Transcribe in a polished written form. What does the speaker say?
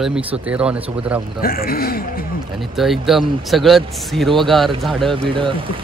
Mix होते रोहण्यासोबत राहून राहून राहून. आणि तर एकदम सगळंच हिरवगार, झाडं बिडं.